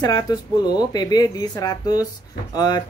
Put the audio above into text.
110, PB di 100.